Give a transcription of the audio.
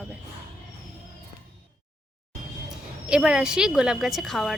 হবে। এবার আসি গোলাপ গাছে খাওয়ার।